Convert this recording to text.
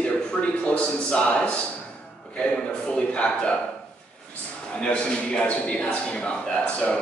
They're pretty close in size, okay, when they're fully packed up. I know some of you guys would be asking about that. So.